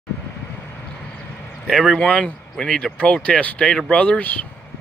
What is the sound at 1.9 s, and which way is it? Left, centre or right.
Speech, centre.